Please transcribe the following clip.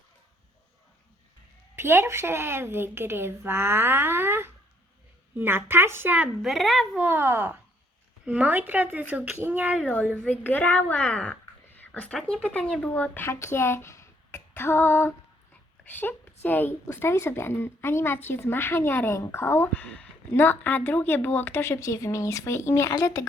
Pierwsze wygrywa Natasia, brawo! Moi drodzy, cukinia LOL wygrała! Ostatnie pytanie było takie, kto szybciej ustawi sobie animację z machania ręką. No a drugie było, kto szybciej wymieni swoje imię, ale tego